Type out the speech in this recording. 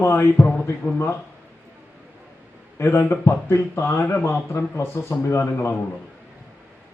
പ്രവർത്തിക്കുന്ന ഏതാണ്ട് 10-ൽ താഴെ മാത്രം ക്ലസ്റ്റർ സംവിധാനങ്ങളാണുള്ളത്.